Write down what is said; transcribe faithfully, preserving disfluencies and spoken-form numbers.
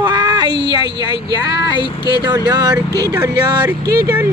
Ay, ay, ay, ay, qué dolor, qué dolor, qué dolor.